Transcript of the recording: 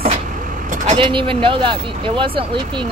I didn't even know that it wasn't leaking.